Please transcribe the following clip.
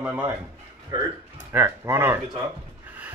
My mind. Heard? Here, come on over. Good time.